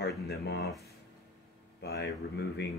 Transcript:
Harden them off by removing